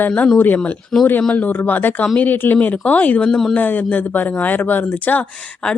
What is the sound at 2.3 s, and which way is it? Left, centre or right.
Speech, left.